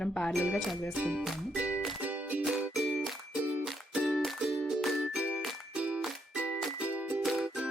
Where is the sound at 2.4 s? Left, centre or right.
Centre.